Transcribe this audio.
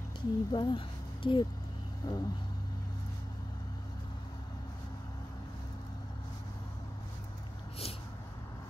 Diba? Cute. Oh.